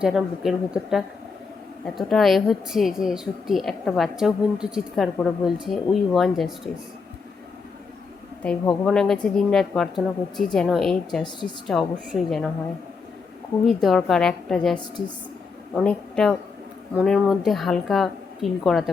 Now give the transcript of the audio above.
যেন বুকের ভেতরটা এতটা এ হচ্ছে যে সত্যি একটা বাচ্চাও কিন্তু চিৎকার করে বলছে, "We want justice." তাই ভগবানের কাছে দিনরাত প্রার্থনা করছি যেন এই জাস্টিসটা অবশ্যই যেন হয়। খুবই দরকার একটা জাস্টিস, অনেকটা মনের মধ্যে হালকা ফিল করাতে।